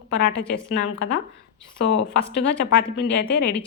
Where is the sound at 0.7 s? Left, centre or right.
Left.